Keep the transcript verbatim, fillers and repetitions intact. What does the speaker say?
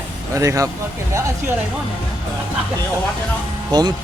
สวัสดีครับ ก็เก็บแล้วอ่ะชื่ออะไรเนาะเนี่ยนะ ผม